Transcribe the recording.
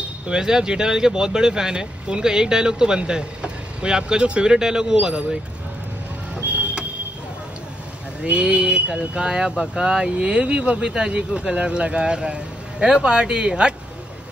तो वैसे आप जेठालाल के बहुत बड़े फैन हैं, तो उनका एक डायलॉग तो बनता है, कोई आपका जो फेवरेट डायलॉग वो बता दो एक। अरे कल का आया बका, ये भी बबीता जी को कलर लगा रहा है। ए पार्टी हट।